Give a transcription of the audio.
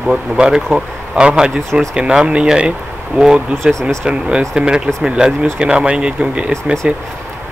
बहुत मुबारक हो। और हाँ, जिन स्टूडेंट्स के नाम नहीं आए वो दूसरे semester merit list में लाजमी उसके नाम आएंगे, क्योंकि इसमें से।